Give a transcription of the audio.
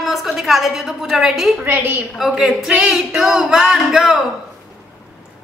मैं उसको दिखा देती हूँ। तो Pooja ready? Ready. Okay, 3 2 1 go.